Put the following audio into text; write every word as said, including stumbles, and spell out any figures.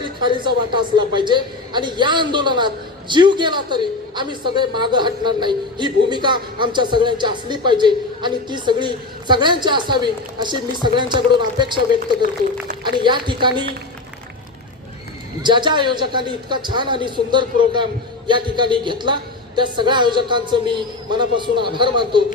खारीचा वाटा असला पाहिजे आणि या आंदोलनात जीव गेला तरी आम्ही सगळे मागं हटणार नाही, ही भूमिका आमच्या सगळ्यांची असली पाहिजे आणि ती सगळी सगळ्यांची असावी अशी मी सगळ्यांच्याकडून अपेक्षा व्यक्त करतो. आणि या ठिकाणी ज्या ज्या आयोजकांनी इतका छान आणि सुंदर प्रोग्राम या ठिकाणी घेतला, त्या सगळ्या आयोजकांचं मी मनापासून आभार मानतो.